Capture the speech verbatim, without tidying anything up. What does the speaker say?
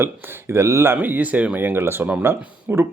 இது எல்லாமே இ சேவை மையங்களில் சொன்னோம்னா ஒரு.